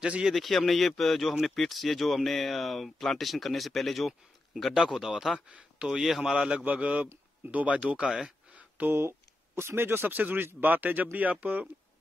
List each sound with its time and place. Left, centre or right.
0.0 s speech: centre
0.3 s speech: centre
8.5 s a sound: centre
9.6 s speech: right